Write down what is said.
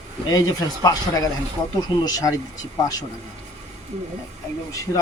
এই যে ফ্রেন্ডস, 500 টাকা। দেখেন কত সুন্দর শাড়ি দিচ্ছি 500 টাকা, একদম সেরা।